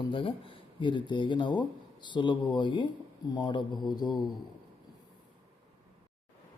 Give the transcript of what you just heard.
ಬಂದಾಗ ಈ ರೀತಿಯಾಗಿ ನಾವು ಸುಲಭವಾಗಿ ಮಾಡಬಹುದು.